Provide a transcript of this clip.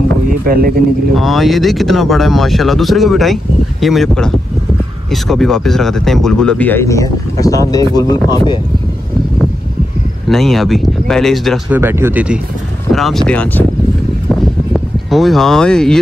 ये पहले के निकले। हाँ ये देख कितना बड़ा है माशाल्लाह। दूसरे को बिठाई, ये मुझे पकड़ा, इसको अभी वापस रख देते हैं। बुलबुल अभी आई नहीं है। अरसलान देख बुलबुल कहाँ पे है? नहीं है अभी, पहले इस दरख्त पे बैठी होती थी। आराम से ध्यान से। ओए हाँ ये।